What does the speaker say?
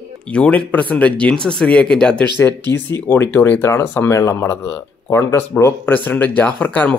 Unit president Jins സിറിയക്കിന്റെ അധ്യക്ഷതയിൽ TC ഓഡിറ്റോറിയത്തിലാണ് സമ്മേളനം നടന്നത്. Congress block president Jafar Khan.